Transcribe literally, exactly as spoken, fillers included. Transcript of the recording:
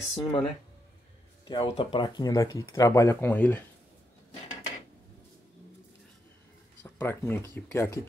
Em cima, né? Que é a outra plaquinha daqui que trabalha com ele. Essa plaquinha aqui, porque aqui